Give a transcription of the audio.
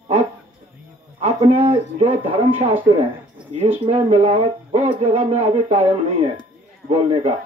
अब अपने जो धर्मशास्त्र है इसमें मिलावट बहुत जगह में, अभी टाइम नहीं है बोलने का।